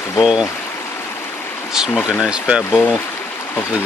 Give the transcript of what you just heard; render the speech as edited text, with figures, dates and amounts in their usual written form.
The bowl. Smoke a nice fat bowl. Hopefully.